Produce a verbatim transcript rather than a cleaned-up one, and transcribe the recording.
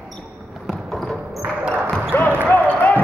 Go, go, go!